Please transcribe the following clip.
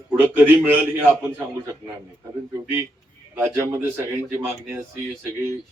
पुढे कधी मिळेल हे आपण सांगू शकणार नाही, कारण शेवटी राज्यामध्ये सगळ्यांची मागणी असती, सगळी.